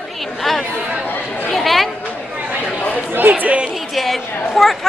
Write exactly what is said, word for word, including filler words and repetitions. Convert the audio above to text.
Of the event? He did, he did. Poor,